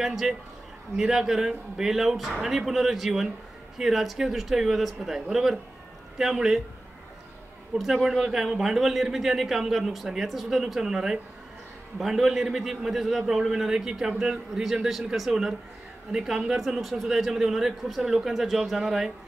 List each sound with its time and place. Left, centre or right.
0.0 s a man's voice: centre
7.7 s a man's voice: centre